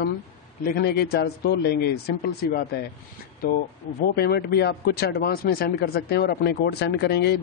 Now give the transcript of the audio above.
हम लिखने के चार्ज तो लेंगे, सिंपल सी बात है। तो वो पेमेंट भी आप कुछ एडवांस में सेंड कर सकते हैं और अपने कोड सेंड करेंगे।